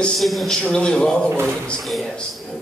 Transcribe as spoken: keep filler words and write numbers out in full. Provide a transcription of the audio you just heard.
Signature really of all the Williams games.